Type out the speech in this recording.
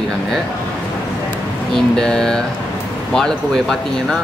இருக்காங்க. இந்த வாழைப்பூவை பார்த்தீங்கன்னா.